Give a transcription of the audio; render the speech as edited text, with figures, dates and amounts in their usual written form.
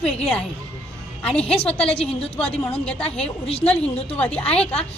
वेगळी आहे आणि हे स्वतःला जे हिंदुत्ववादी म्हणून घेता, हे ओरिजिनल हिंदुत्ववादी आहे का?